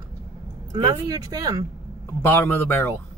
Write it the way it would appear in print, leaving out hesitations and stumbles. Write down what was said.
I'm not a huge fan. Bottom of the barrel.